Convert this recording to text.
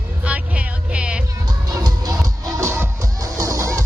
โอเค โอเค.